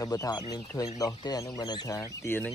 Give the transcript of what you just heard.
បើថាអត់មានឃើញដុះទេអាហ្នឹងបានន័យថាទាហ្នឹង។